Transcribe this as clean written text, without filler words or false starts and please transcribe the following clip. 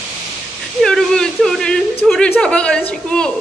여러분, 저를 잡아가지고.